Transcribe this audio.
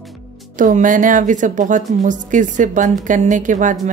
तो मैंने अब इसे बहुत मुश्किल से बंद करने के बाद।